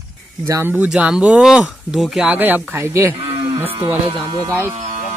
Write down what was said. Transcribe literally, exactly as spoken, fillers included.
Jumbo jumbo धो के आ गए, अब खाएंगे मस्त वाले जाम्बू गाइस।